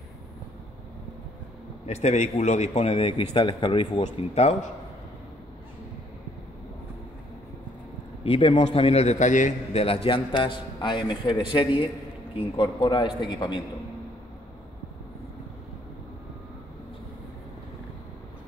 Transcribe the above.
Este vehículo dispone de cristales calorífugos tintados. Y vemos también el detalle de las llantas AMG de serie que incorpora este equipamiento.